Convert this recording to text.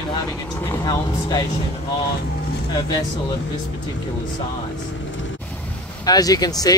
Having a twin helm station on a vessel of this particular size. As you can see,